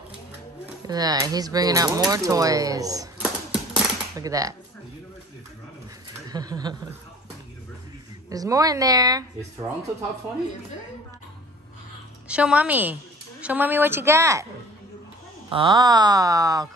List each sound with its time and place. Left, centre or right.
0.8 s speech: centre
3.7 s a sound: centre
6.2 s a sound: centre
8.3 s speech: centre
12.3 s a woman's voice: centre
15.5 s speech: centre